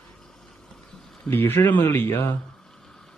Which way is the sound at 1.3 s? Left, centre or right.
Left.